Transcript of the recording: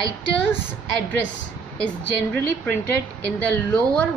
Writer's address is generally printed in the lower